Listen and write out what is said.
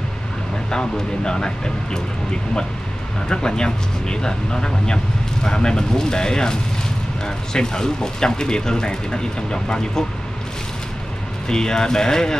Dòng máy 830DN này để phục vụ cho công việc của mình. Rất là nhanh, mình nghĩ là nó rất là nhanh. Và hôm nay mình muốn để xem thử 100 cái bìa thư này thì nó in trong vòng bao nhiêu phút. Thì để